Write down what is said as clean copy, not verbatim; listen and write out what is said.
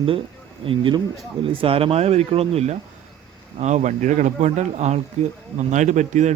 എങ്കിലും വലിയ സാരമായ പരിക്കുകളൊന്നുമില്ല. ആ വണ്ടിയുടെ കിടപ്പ് കണ്ടാൽ ആൾക്ക് നന്നായിട്ട് പറ്റിയതായിട്ട്.